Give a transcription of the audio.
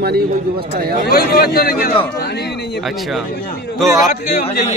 कोई व्यवस्था है? कोई व्यवस्था नहीं है। अच्छा, तो आप।